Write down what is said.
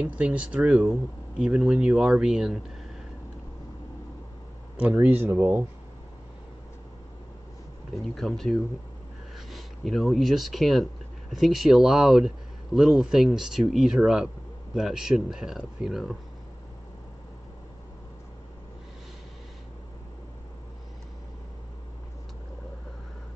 Things through, even when you are being unreasonable, and you come to, you know, you just can't. I think she allowed little things to eat her up that shouldn't have, you know.